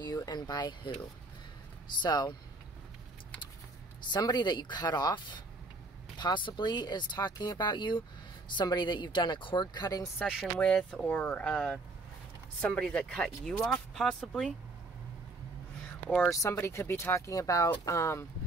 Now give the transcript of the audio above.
You and by who. So, somebody that you cut off possibly is talking about you. Somebody that you've done a cord cutting session with, or somebody that cut you off possibly. Or somebody could be talking about